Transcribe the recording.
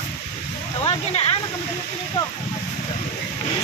Tawagin na, anak kami dito nito.